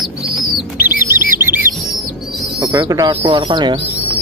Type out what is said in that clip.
Oke, kita keluarkan ya.